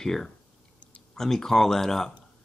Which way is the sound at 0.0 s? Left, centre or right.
Centre.